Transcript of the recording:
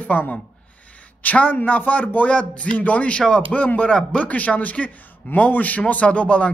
Фаҳмам, чанд нафар бояд зиндонӣ шава, бимбира, бикушанаш, ки мову шумо садо баланд.